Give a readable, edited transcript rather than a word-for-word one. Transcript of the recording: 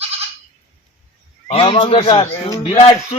আমাদের বিরাট।